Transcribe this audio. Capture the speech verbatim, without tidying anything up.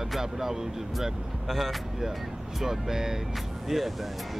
I drop it off, it was just regular. Uh-huh. Yeah, short bags, Yeah. everything.